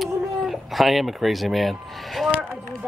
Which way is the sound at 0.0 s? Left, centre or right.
Centre.